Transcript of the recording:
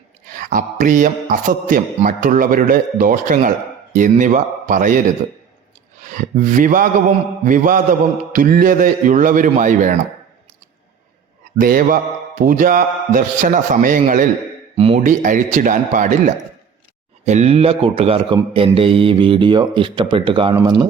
അപ്രിയം, അസത്യം, മറ്റുള്ളവരുടെ ദോഷങ്ങൾ എന്നിവ പറയരുത്. വിവാഹവും വിവാദവും തുല്യതയുള്ളവരുമായി വേണം. ദേവ പൂജാ ദർശന സമയങ്ങളിൽ മുടി അഴിച്ചിടാൻ പാടില്ല. എല്ലാ കൂട്ടുകാർക്കും എന്റെ ഈ വീഡിയോ ഇഷ്ടപ്പെട്ട് കാണുമെന്ന്.